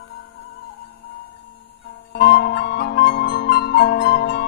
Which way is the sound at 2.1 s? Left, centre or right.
Left.